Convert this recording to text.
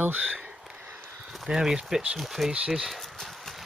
Else, various bits and pieces.